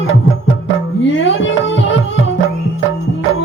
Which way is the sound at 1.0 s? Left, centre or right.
Left.